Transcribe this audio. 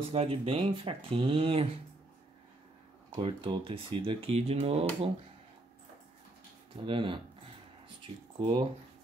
Velocidade bem fraquinha. Cortou o tecido aqui de novo. Tá vendo? Esticou.